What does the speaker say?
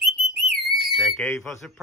They gave us a